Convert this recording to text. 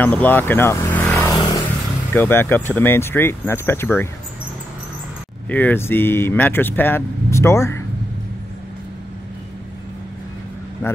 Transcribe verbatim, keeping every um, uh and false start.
Down the block and up. Go back up to the main street, and that's Phetchaburi. Here's the mattress pad store. Not